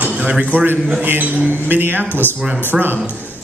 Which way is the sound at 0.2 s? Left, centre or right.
Right.